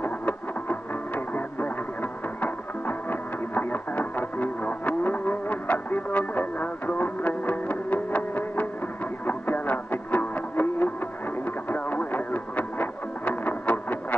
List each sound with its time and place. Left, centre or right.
0.0 s music: left
12.1 s music: left